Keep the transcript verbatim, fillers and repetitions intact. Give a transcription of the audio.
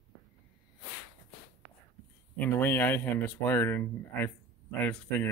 And the way I had this wired, and I, I just figured.